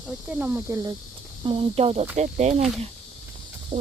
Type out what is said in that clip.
Ở trên nó một cái là muốn cho được tết tết này.